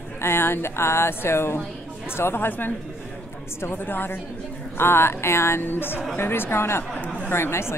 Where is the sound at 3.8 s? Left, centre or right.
Left.